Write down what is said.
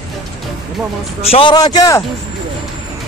Shora aka.